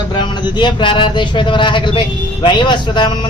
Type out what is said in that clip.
బ్రాహ్మణ ద్వితీయ ప్రారార్ధే శ్వేతవరాహ కల్పే వైవస్వతామన్వంతరే.